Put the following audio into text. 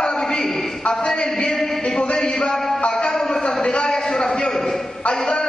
Para vivir, hacer el bien y poder llevar a cabo nuestras plegarias y oraciones, ayudar.